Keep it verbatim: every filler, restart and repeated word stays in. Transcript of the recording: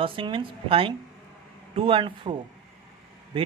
Tossing means flying to and fro.